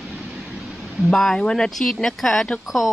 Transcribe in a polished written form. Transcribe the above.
บ่ายวันอาทิตย์นะคะทุกค